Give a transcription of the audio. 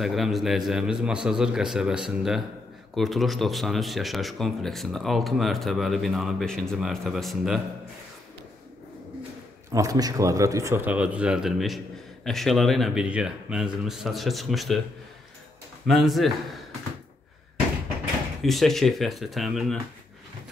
Instagram izləyicilərimiz, Masazır qəsəbəsində Qurtuluş 93 yaşayış kompleksində 6 mərtəbəli binanın 5-ci mərtəbəsində 60 kvadrat 3 otağa düzəldilmiş əşyaları ilə birgə mənzilimiz satışa çıxmışdı. Mənzil yüksək keyfiyyətli təmirlə.